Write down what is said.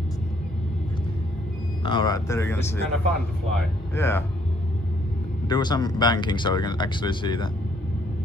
Alright, there you can see. It's Kind of fun to fly. Yeah. Do some banking so you can actually see that.